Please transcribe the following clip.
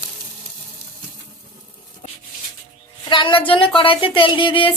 রান্নার জন্য কড়াইতে তেল দিয়ে দিয়েছি।